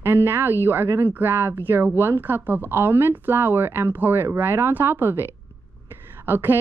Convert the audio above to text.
And now you are going to grab your 1 cup of almond flour and pour it right on top of it.